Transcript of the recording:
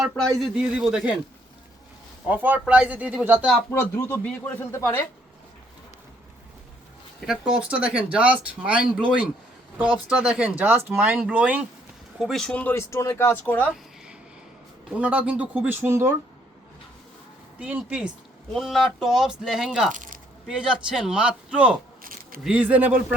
প্রাইজে দিয়ে দিব, দেখেন অফার প্রাইজে দিয়ে দিব, যাতে আপনারা দ্রুত বিয়ে করে ফেলতে পারে। এটা টপসটা দেখেন, just mind blowing. টপসটা দেখেন, just mind blowing, খুবই সুন্দর স্টোনের কাজ করা। ওড়নাটাও কিন্তু খুবই সুন্দর। তিন পিস ওড়না, টপস, লেহেঙ্গা পেয়ে যাচ্ছেন মাত্র রিজনেবল।